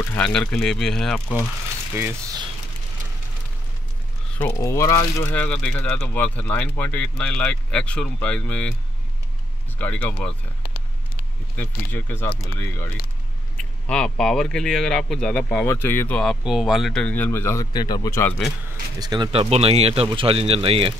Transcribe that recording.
Hanger के लिए भी है आपका space. So overall जो है अगर देखा जाए तो वर्थ है। 9.89 लाख ex showroom price में इस गाड़ी का वर्थ है, इतने फीचर के साथ मिल रही है गाड़ी। हाँ, पावर के लिए अगर आपको ज़्यादा पावर चाहिए तो आपको 1 लीटर इंजन में जा सकते हैं, टर्बो चार्ज में। इसके अंदर टर्बो नहीं है, turbo charge engine नहीं है।